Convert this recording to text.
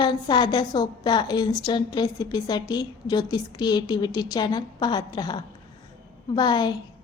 साध्या सोप्या इन्स्टंट रेसिपीसाठी ज्योतिष क्रिएटिव्हिटी चॅनल पाहत रहा. बाय.